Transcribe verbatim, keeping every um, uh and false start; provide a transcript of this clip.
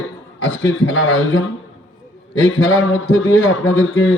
আজকের খেলার আয়োজন, এই খেলার মধ্য দিয়ে আপনাদেরকে।